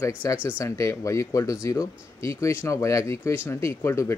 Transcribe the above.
X axis అంటే y equal to 0. Equation of y equation అంటే equal to.